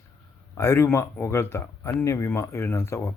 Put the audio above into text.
आयुर्विमा वगळता अन्य विमा योजनांचा वापर.